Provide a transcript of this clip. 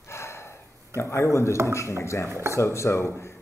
You know, Ireland is an interesting example. So.